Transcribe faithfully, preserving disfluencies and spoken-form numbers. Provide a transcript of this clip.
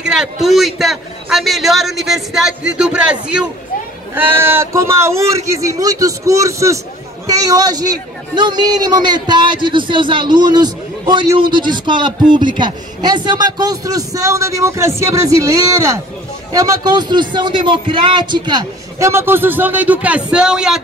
Gratuita, a melhor universidade do Brasil, ah, como a U R G S, em muitos cursos, tem hoje no mínimo metade dos seus alunos oriundo de escola pública. Essa é uma construção da democracia brasileira, é uma construção democrática, é uma construção da educação e a